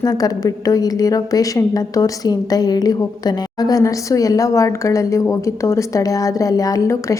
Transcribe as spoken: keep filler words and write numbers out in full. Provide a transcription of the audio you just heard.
ಕರೆದ್ಬಿಟ್ಟು ಇಲ್ಲಿರೋ ಪೇಷಂಟ್ನ ತೋರಿಸಿ ಅಂತ ಹೇಳಿ ಹೋಗ್ತಾನೆ. ಆಗ ನರ್ಸು ಎಲ್ಲ ವಾರ್ಡ್ಗಳಲ್ಲಿ ಹೋಗಿ ತೋರಿಸ್ತಾಳೆ. ಆದ್ರೆ ಅಲ್ಲಿ ಅಲ್ಲೂ.